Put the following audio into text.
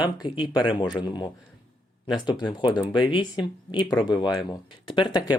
Дамки і переможемо. Наступним ходом B8 і пробиваємо. Тепер таке.